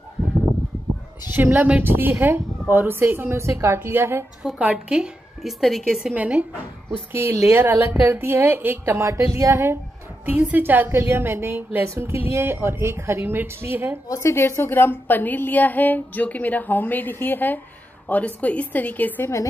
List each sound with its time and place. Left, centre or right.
1.2 s a woman's voice: right
4.4 s speech: centre
5.4 s a woman's voice: centre
6.1 s a woman's voice: right
7.1 s a woman's voice: right
8.9 s speech: right
10.2 s a woman's voice: right
14.0 s a woman's voice: left
14.3 s speech: left